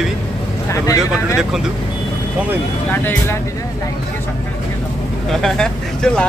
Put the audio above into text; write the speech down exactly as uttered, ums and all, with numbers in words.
ତ video continue ଦେଖନ୍ତୁ। କ'ଣ କହିବି? ଷ୍ଟାର୍ଟ ହେଇଗଲା। ଟିକେ ଲାଇକ୍, ଟିକେ ସବସ୍କ୍ରାଇବ୍ ଟିକେ ଦବ। ସେ।